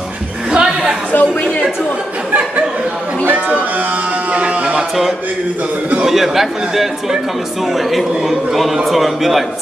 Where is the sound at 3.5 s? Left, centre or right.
Right.